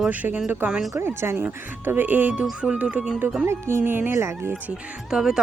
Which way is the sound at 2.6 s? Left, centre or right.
Right.